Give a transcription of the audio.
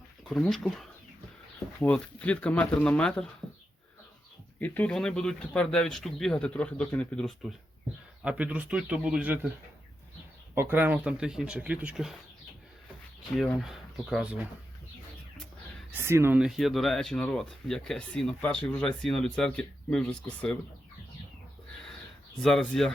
Кормушку. От, клітка метр на метр. І тут вони будуть тепер 9 штук бігати, трохи доки не підростуть. А підростуть, то будуть жити окремо в там тих інших кліточках, які я вам показував. Сіно у них є, до речі, народ. Яке сіно? Перший врожай сіна люцерки ми вже скосили. Зараз я